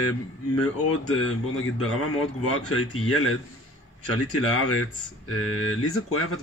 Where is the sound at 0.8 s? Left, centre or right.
Left.